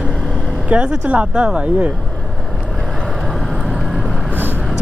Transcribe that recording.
कैसे चलाता है भाई ये।